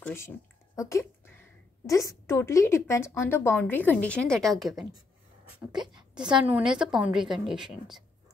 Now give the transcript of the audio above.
Equation. Okay, this totally depends on the boundary condition that are given. Okay, these are known as the boundary conditions.